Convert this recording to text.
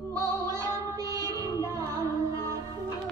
Màu lam tím Đà Lạt.